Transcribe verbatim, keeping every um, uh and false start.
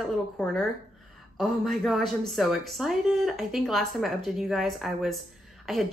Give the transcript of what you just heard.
That little corner. Oh my gosh, I'm so excited. I think last time I updated you guys, I was, I had